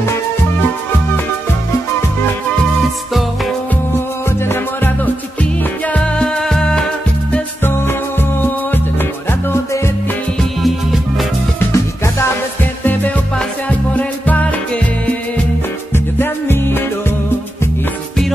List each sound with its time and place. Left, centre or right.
4.5 s music: left; by 6.9 s centre
8.2 s music: left
10.6 s music: centre
11.7 s music: left
13.7 s music: left
15.9 s music: left